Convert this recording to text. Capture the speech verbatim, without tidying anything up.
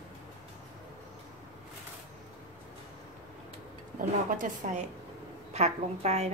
แล้วเราก็จะใส่ ผักลงไป